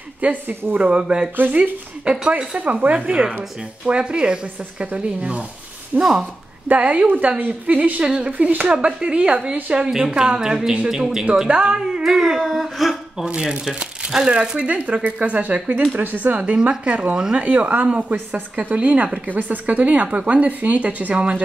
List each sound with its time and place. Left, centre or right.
0.2 s a woman's voice: right
0.7 s a woman's voice: centre
6.7 s a woman's voice: right
8.0 s a woman's voice: centre
8.4 s a woman's voice: right; by 11.2 s centre
11.4 s a woman's voice: centre
13.3 s speech: centre
15.9 s a woman's voice: right
16.3 s a woman's voice: right